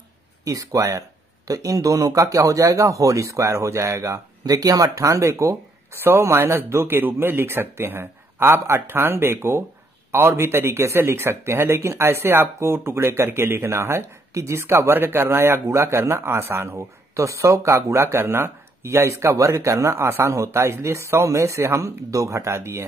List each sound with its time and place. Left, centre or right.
0.5 s speech: right